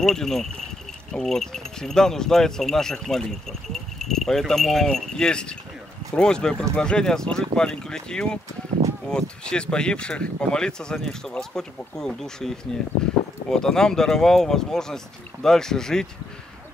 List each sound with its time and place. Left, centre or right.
0.0 s speech: centre
8.8 s a sound: right
9.1 s speech: centre